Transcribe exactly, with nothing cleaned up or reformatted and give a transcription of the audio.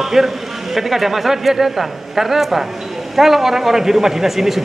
Ketika ada masalah dia datang. Karena apa? Kalau orang-orang di rumah dinas ini sudah